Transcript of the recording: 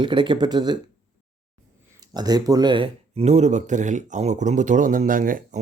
கிடைக்கப்பெற்றது. அதே போல் இன்னொரு பக்தர்கள் அவங்க குடும்பத்தோடு வந்திருந்தாங்க.